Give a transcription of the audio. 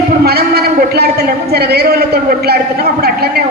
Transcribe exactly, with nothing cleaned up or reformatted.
ఇప్పుడు మనం మనం కొట్లాడతలేము, జర వేరే వాళ్ళతో కొట్లాడుతున్నాం. అప్పుడు అట్లనే.